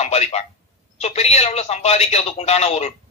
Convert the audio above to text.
சம்பாதிப்பாங்க. So பெரிய லெவல்ல சம்பாதிக்கிறதுக்கு உண்டான ஒரு